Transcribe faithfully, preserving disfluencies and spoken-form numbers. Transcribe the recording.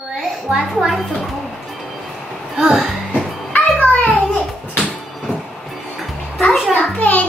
Why is the water so cold? I go in it. I jump in.